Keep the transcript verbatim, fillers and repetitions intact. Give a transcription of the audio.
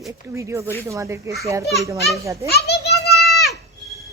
একটু ভিডিও করি, তোমাদেরকে শেয়ার করি তোমাদের সাথে।